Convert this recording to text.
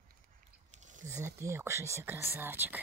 Запекшийся красавчик.